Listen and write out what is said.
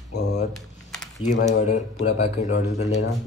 और ये भाई ऑर्डर पूरा पैकेट ऑर्डर कर लेना।